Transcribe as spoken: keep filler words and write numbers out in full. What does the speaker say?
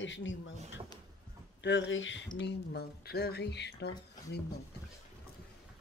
Is niemand. Er is niemand, er is nog niemand.